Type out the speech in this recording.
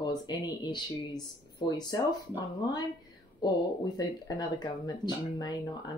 Cause any issues for yourself online or with another government that you may not.